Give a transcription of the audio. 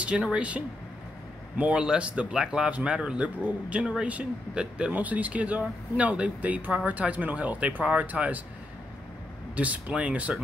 Generation, more or less the Black Lives Matter liberal generation that most of these kids are. No, they prioritize mental health. They prioritize displaying a certain